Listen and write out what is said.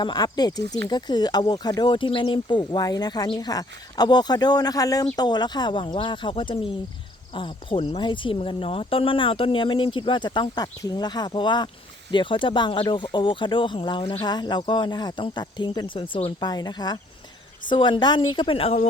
มาอัปเดตจริง ๆ ก็คืออะโวคาโดที่แม่นิ่มปลูกไว้นะคะนี่ค่ะอะโวคาโดนะคะ เริ่มโตแล้วค่ะ หวังว่าเขาก็จะมี ผลมาให้ชิมกันเนาะต้นมะนาวต้นนี้แม่นิ่มคิดว่าจะต้องตัดทิ้งแล้วค่ะ เพราะว่าเดี๋ยวเขาจะบังอะโวคาโดของเรานะคะ เราก็นะคะต้องตัดทิ้งเป็นโซนๆไปนะคะ ส่วนด้านนี้ก็เป็นอะโว